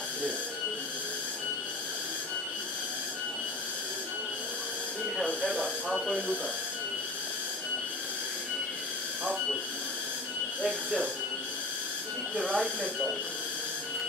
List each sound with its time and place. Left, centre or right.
10.6 s speech: centre
12.4 s speech: centre